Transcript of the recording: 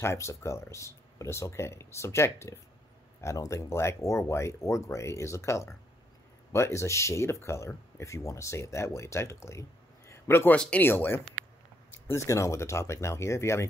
Types of colors, but it's okay. Subjective. I don't think black or white or gray is a color, but is a shade of color, if you want to say it that way, technically. But of course, anyway, let's get on with the topic now here. If you have any